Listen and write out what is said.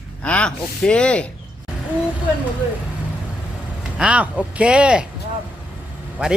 อ้าว โอเค อู้ เปื้อนหมดเลย อ้าว โอเค ครับ สวัสดี